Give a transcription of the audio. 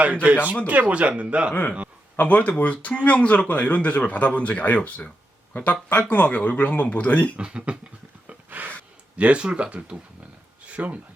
적이 한 번도 이렇게 쉽게 없어요. 보지 않는다. 네. 아, 뭐 할 때 뭐 퉁명스럽거나 이런 대접을 받아본 적이 아예 없어요. 그냥 딱 깔끔하게 얼굴 한번 보더니 예술가들도 보면은 수염을 많이.